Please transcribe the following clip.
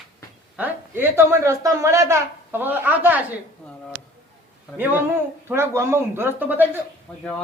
હા, એ તો મને રસ્તામાં મળ્યા હતા, હવે આવતા હશે. મેં હું થોડા ગામમાં ઊંધો રસ્તો બતાવી દો.